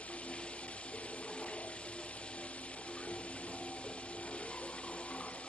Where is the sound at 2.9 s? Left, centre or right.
Left.